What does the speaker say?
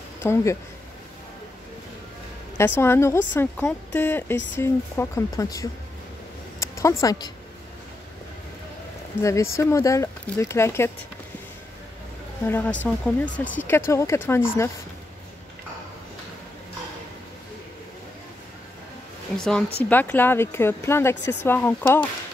Tongs. Elles sont à 1,50 € et c'est une quoi comme pointure? 35. Vous avez ce modèle de claquettes. Alors elles sont à combien celles-ci? 4,99 €. Ils ont un petit bac là avec plein d'accessoires encore.